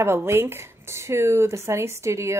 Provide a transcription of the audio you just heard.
I have a link to the Sunny Studio.